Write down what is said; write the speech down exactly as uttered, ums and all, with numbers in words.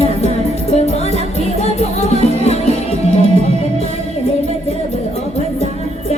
เบิ่งหมอลำพี่ว่าพอใจบอกกันไหมให้มาเจอเมื่อออกพรรษา